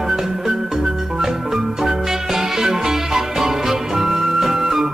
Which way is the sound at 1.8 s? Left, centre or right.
Centre.